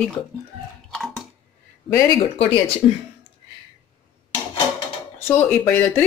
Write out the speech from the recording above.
Good, very good, கொட்டியாச்சு. So இப்போ இதை திருப்பி